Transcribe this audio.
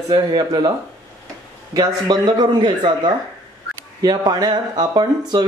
हे आपल्याला गॅस बंद करून घ्यायचा. आता या पाण्यात आपण चवी